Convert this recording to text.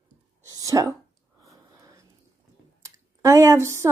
So, I have